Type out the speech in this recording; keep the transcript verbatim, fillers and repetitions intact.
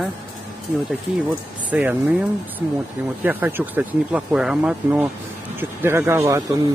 И вот такие вот цены. Смотрим. Вот я хочу, кстати, неплохой аромат, но что-то дороговато он.